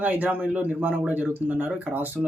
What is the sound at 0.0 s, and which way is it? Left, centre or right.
Speech, right.